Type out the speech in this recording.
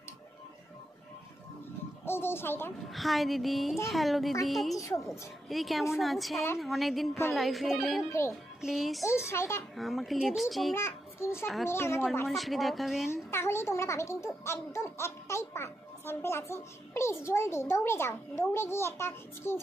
এই যে এই শাড়িটা। হাই দিদি, হ্যালো দিদি। সবুজ। দিদি কেমন আছেন? অনেকদিন পর লাইভে এলেন। প্লিজ এই শাড়িটা আমাকে লিপস্টিক একটু মলমল শাড়ি দেখাবেন, তাহলেই তোমরা পাবে। কিন্তু একদম একটাই স্যাম্পল আছে। প্লিজ জলদি দৌড়ে যাও, দৌড়ে গিয়ে একটা স্ক্রিনশট।